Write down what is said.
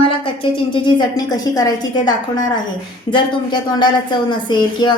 मला कच्च्या चिंचेची चटणी कशी करायची ते दाखवणार आहे. जर तुमच्या तोंडाला चव नसेल किंवा